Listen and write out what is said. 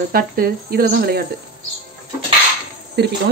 தட்டு, இதில் தான் விளையாட்டு. திருப்பிட்டோம்.